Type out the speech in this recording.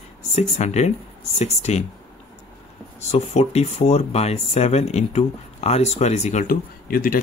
616. So 44 by 7 into r square is equal to, यो दुईटा।